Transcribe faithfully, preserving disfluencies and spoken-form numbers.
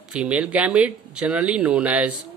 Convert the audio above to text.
Female gamete, generally known as